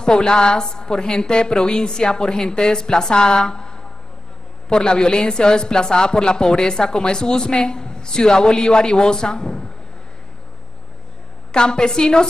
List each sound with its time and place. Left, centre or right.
0.0 s speech: left
11.5 s speech: left